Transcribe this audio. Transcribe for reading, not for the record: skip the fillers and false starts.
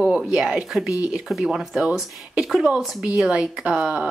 Yeah, it could be one of those. It could also be like